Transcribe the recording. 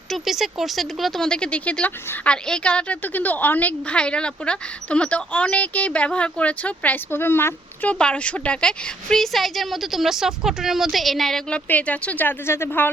Two পিসের কোর্সেটগুলো তোমাদেরকে দেখিয়ে দিলাম। আর এই কালারটা তো কিন্তু অনেক ভাইরাল আপুরা, তোমরা তো অনেকেই ব্যবহার করেছো। প্রাইস পড়বে মাত্র 1200 টাকায়। ফ্রি সাইজের মধ্যে তোমরা সফট কটনের মধ্যে এই নাইরাগুলো পেয়ে যাচ্ছ। যাদের যাদের ভালো।